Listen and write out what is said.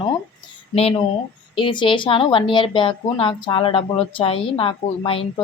నేను ఇది చేశాను 1 ఇయర్ బ్యాక్. నాకు చాలా డబ్బులు వచ్చాయి. నాకు మా ఇంట్లో.